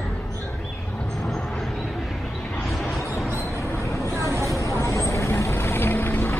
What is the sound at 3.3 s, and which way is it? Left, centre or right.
Vehicle, left.